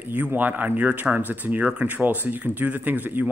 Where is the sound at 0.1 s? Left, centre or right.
Right.